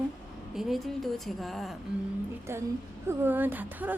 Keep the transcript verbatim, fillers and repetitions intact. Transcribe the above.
얘네들도 제가 음, 일단 흙은 다 털어.